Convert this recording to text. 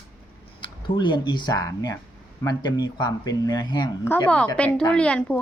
ทุเรียนอีสานเนี่ย มันจะมีความเป็นเนื้อแห้ง เขาบอกเป็นทุเรียนภู